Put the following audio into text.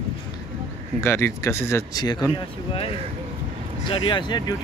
গাড়ির কাছে যাচ্ছি এখন। গাড়ি আছে।